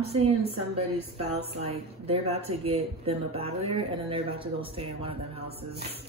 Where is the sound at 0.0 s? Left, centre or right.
Right.